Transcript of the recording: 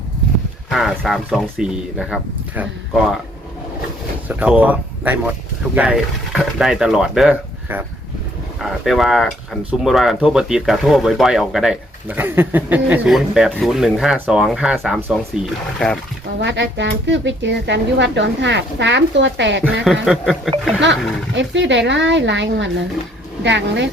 5324 นะครับ ครับ ก็ สะเดาะเคราะห์ได้หมดทุกอย่าง ได้ ได้ตลอดเด้อ ครับ แต่ว่าคันซุมบ่ว่ากันโทรบ่ติดก็โทรบ่อยๆเอาก็ได้นะครับ 0801525324 ครับ ประวัติอาจารย์คือไปเจอกันอยู่วัดดอนธาตุสามตัวแตกนะคะ เนาะ FC ได้หลายหลายงวดเลย ดังเลย